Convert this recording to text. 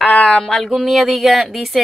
Algún día dice.